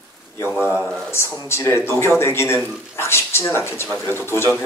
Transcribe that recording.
영화 성질에 녹여내기는 막 쉽지는 않겠지만 그래도 도전해.